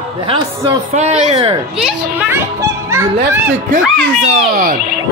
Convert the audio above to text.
The house is on fire. This my You left the cookies on.